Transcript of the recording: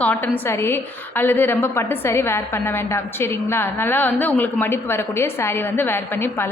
Cotton saree அல்லது ரொம்ப பட்டு saree வேர் பண்ண வேண்டாம், சரிங்களா? நல்லா வந்து உங்களுக்கு மடிப்பு வரக்கூடிய saree வந்து வேர் பண்ணி.